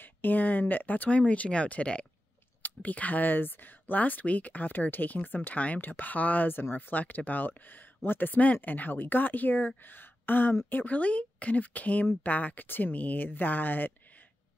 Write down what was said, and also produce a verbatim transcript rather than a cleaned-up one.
And that's why I'm reaching out today, because last week, after taking some time to pause and reflect about what this meant and how we got here, um, it really kind of came back to me that